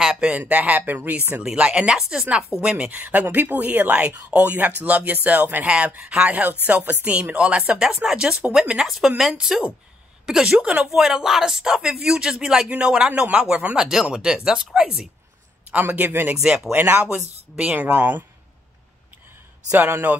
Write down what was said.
That happened recently. Like, and that's just not for women. Like, when people hear like, oh, you have to love yourself and have high health self-esteem and all that stuff, that's not just for women. That's for men too. Because you can avoid a lot of stuff if you just be like, you know what, I know my worth. I'm not dealing with this. That's crazy. I'm going to give you an example. And I was being wrong. So I don't know if